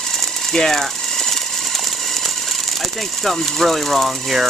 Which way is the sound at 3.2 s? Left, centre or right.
Centre.